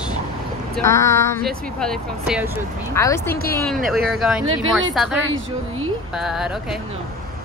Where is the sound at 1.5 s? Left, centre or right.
Centre.